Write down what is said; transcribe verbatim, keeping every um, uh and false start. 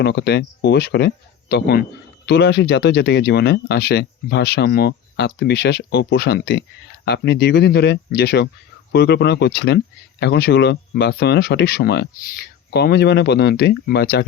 নক্ষত্রে প্রবেশ করে, তখন তুলা রাশির জাতক জাতিকের জীবনে আসে ভারসাম্য, আত্মবিশ্বাস ও প্রশান্তি। আপনি দীর্ঘদিন ধরে যেসব পরিকল্পনা করছিলেন, এখন সেগুলো বাস্তবায়নের সঠিক সময়। কর্মজীবনে পদোন্নতি বা চাকরি।